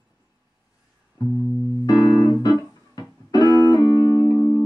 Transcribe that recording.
(no speech)